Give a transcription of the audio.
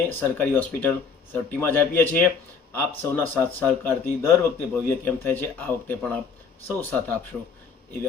સરકારી હોસ્પિટલ સરટીમાં જ આપીએ છીએ. આપ સૌના સાથ સહકારથી દર વખતે ભવ્ય કેમ્પ થાય છે. આ વખતે પણ આપ સૌ સાથ આપશો એવી.